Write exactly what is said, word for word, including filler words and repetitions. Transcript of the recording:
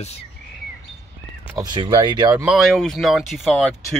Obviously radio, miles ninety-five two.